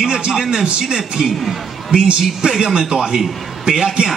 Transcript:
因为今天的新的片，民视8点的大戏《白仔囝》。